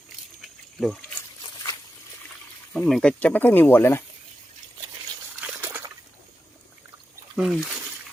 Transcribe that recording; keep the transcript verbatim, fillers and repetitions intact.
ดู มันเหมือนกับจะไม่ค่อยมีหวดเลยนะ อืม